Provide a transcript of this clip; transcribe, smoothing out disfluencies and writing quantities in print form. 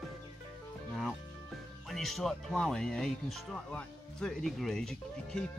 Now, when you start ploughing, yeah, you can start like 30 degrees. If you keep